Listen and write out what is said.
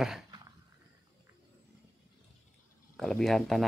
Kelebihan tanah.